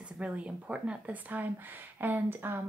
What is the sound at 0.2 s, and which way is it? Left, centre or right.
Speech, centre.